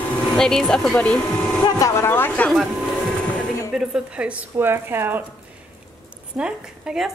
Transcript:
Ladies, upper body. Not that one, I like that one. Having a bit of a post-workout snack, I guess.